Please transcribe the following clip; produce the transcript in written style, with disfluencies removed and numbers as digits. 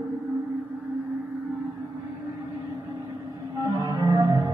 (no speech)